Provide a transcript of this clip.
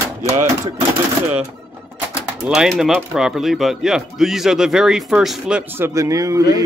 Yeah, it took me a bit to line them up properly, but yeah, these are the very first flips of the newly